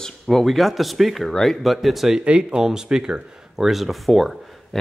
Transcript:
Well, we got the speaker, right? But it's a 8 ohm speaker, or is it a 4?